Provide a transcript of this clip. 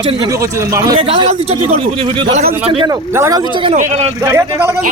Video করছেন? আমাকে গালাগাল দিচ্ছেন, কি করবো? গালাগাল দিচ্ছেন কেন? গালাগাল দিচ্ছেন কেন? এ তো গালাগাল।